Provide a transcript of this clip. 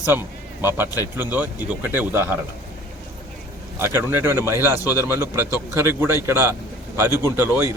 మా పట్ల ఎట్లుందో ఇది ఒకటే ఉదాహరణ. అక్కడ ఉన్నటువంటి మహిళా సోదరులు ప్రతి ఒక్కరికి కూడా ఇక్కడ 10 గుంటలో.